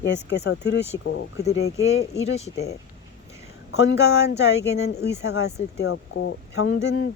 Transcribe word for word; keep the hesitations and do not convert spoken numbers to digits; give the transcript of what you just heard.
예수께서 들으시고 그들에게 이르시되 건강한 자에게는 의사가 쓸데없고 병든